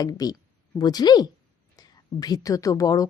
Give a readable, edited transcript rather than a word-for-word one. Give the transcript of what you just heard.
রাখবি, বুঝলি? ভৃত্য তো বড়।